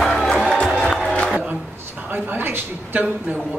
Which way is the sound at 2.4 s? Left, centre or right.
Right.